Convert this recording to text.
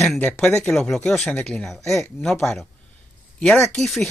Después de que los bloqueos se han declinado. No paro. Y ahora aquí fijaros.